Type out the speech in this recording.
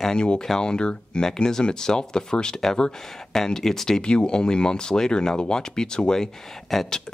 Annual calendar mechanism itself, the first ever, and its debut only months later. Now, the watch beats away at